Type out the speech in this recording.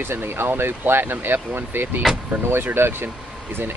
Using the all-new Platinum F-150 for noise reduction is in